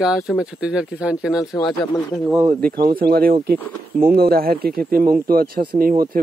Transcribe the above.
नमस्कार, मैं छत्तीसगढ़ किसान चैनल से आज आप मन दिखाऊं संगवारी हो कि मूंग और राहेर की खेती। मूंग तो अच्छा से नहीं होते।